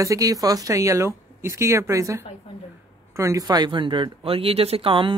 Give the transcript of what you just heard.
जैसे कि ये फर्स्ट है येलो, इसकी क्या प्राइस है? 2500। और ये जैसे काम